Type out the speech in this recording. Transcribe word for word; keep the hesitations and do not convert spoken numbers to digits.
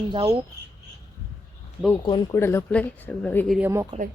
जाऊ, बघू कोण कुठं लपलंय. सगळं एरिया मोकळा आहे.